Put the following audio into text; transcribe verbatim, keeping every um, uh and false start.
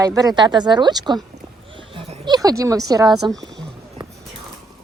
Бери тата за ручку і ходімо всі разом.